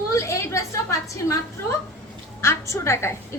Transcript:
ফুল এই ড্রেসটা পাচ্ছেন মাত্র 800 টাকায়।